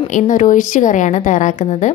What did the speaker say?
ഇന്നൊരു ഒഴിച്ചു കറിയാണ് തയ്യാറാക്കുന്നത്.